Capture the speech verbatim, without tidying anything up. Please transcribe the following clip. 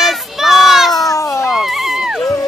Lesbos.